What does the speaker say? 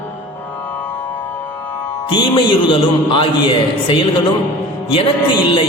தீமையுறுதலும் ஆகிய செயல்களும் எனக்கு இல்லை.